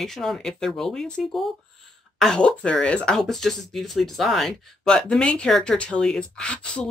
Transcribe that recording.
On if there will be a sequel. I hope there is. I hope it's just as beautifully designed. But the main character, Tilly, is absolutely